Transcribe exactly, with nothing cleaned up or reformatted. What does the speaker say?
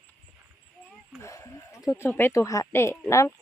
Tôi cho bé tụ hạt để năm.